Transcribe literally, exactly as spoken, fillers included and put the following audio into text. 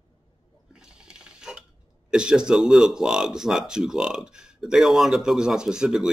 It's just a little clogged. It's not too clogged. The thing I wanted to focus on specifically